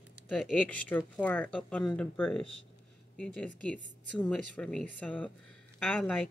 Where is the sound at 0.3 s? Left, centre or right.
Centre.